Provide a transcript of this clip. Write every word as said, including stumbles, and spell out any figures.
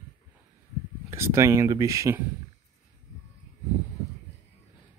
Castanhinha do bichinho.